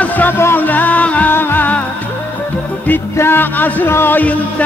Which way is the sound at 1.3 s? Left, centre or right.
Left.